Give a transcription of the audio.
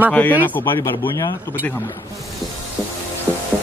Φάει ένα κοπάδι μπαρμπούνια, το πετύχαμε.